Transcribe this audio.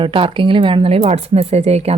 കേട്ടോ. ആർക്കെങ്കിലും വേണമെന്നുണ്ടെങ്കിൽ വാട്സപ്പ് മെസ്സേജ് അയക്കാം.